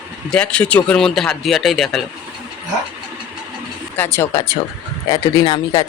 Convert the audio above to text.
দেখ, সে চোখের মধ্যে হাত দেওয়াটাই দেখালো। কাছাও কাছাও, এতদিন আমি।